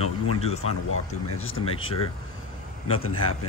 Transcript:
You want to do the final walkthrough, man, just to make sure nothing happened.